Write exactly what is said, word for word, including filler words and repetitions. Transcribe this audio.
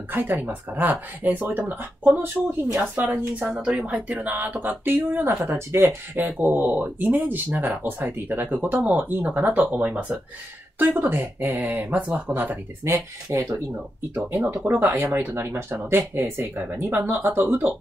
書いてありますから、えー、そういったもの、あ、この商品にアスパラギン酸ナトリウム入ってるなとかっていうような形で、えー、こう、イメージしながら押さえていただくこともいいのかなと思います。ということで、えー、まずはこのあたりですね。えっと、いの、いとえのところが誤りとなりましたので、えー、正解はにばんのあとうと。